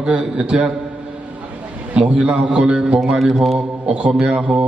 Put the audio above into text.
এতিয়া মহিলাসকলে বঙালী হওক, অসমীয়া হওক।